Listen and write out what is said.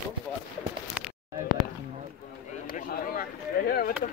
Right here, what the?